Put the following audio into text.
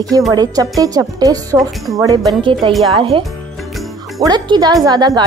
देखिए वड़े चपटे चपटे सॉफ्ट वड़े बनके तैयार है। उड़द की दाल ज़्यादा गाढ़ी।